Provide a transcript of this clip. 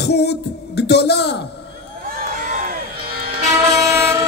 זכות גדולה.